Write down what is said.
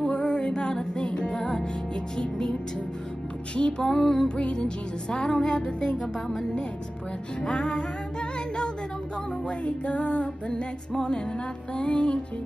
Worry about a thing, God. You keep me to keep on breathing, Jesus. I don't have to think about my next breath. I know that I'm gonna wake up the next morning, and I thank you.